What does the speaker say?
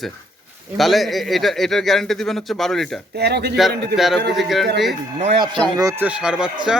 তাহলে এটার গ্যারান্টি দিবেন হচ্ছে 12 litre. 13 KG guarantee দেবো। 13 KG guarantee. 9 আর 4। সঙ্গে হচ্ছে ষাঁড় বাচ্চা।